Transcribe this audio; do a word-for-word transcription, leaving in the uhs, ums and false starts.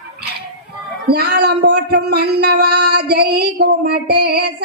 ஞானம் போற்றும் மன்னவா ஜெய் குமட்டேச.